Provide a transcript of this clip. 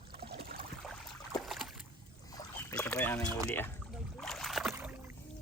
Ito po yung aming huli ah.